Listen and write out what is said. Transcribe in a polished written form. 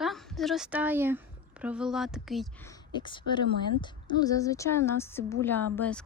Зростає, провела такий експеримент. Ну, зазвичай у нас цибуля без